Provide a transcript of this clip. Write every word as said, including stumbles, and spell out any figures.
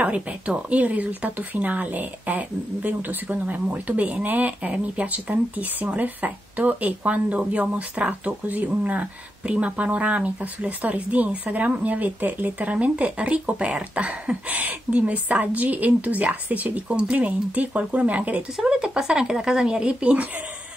Però ripeto, il risultato finale è venuto secondo me molto bene, eh, mi piace tantissimo l'effetto e quando vi ho mostrato così una prima panoramica sulle stories di Instagram mi avete letteralmente ricoperta di messaggi entusiastici, di complimenti. Qualcuno mi ha anche detto: se volete passare anche da casa mia a ridipingere.